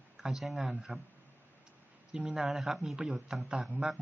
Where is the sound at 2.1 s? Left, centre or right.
Centre.